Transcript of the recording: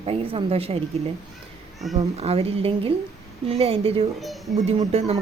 ഭയങ്കര സന്തോഷമായിരിക്കില്ലേ? അപ്പം അവരില്ലെങ്കിൽ അതിന്റെ ഒരു ബുദ്ധിമുട്ട്.